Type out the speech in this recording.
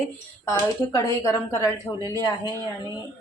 इथे कढई गरम करायला ठेवलेली आहे आणि.